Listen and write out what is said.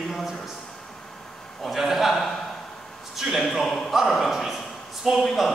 Materials. On the other hand, students from other countries spoke in a